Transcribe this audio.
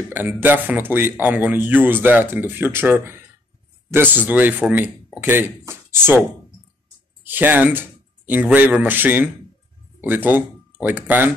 And definitely I'm gonna use that in the future. This is the way for me, okay? So, hand engraver machine, little, like pen.